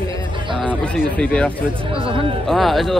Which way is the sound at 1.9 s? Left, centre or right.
Right.